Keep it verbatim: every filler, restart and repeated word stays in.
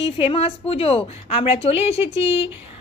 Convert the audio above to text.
Famous পুজো। আমরা চলে এসেছি।